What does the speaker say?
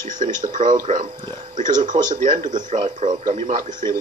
You finish the program. Yeah. Because of course at the end of the Thrive program you might be feeling